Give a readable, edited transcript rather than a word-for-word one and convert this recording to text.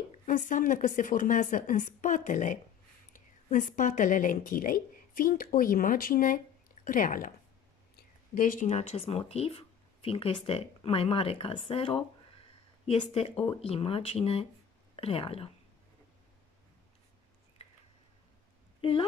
Înseamnă că se formează în spatele lentilei, fiind o imagine reală. Deci, din acest motiv, fiindcă este mai mare ca 0, este o imagine reală. La